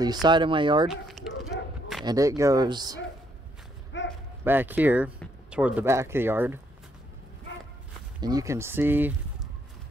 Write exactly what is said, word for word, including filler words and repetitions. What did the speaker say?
The side of my yard, and it goes back here toward the back of the yard, and you can see.